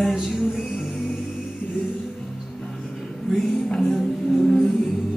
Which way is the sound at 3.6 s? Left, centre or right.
Centre.